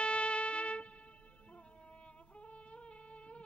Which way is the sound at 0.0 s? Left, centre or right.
Left.